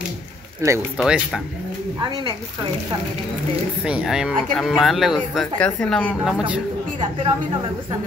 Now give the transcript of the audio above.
Le gustó esta. A mí me gustó esta, miren ustedes. Sí, a mi mamá le gustó, casi no mucho. Pero a mí no me gustan.